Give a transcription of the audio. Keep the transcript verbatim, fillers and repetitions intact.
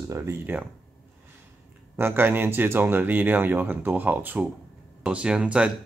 的力量。那概念界中的力量有很多好处。首先，在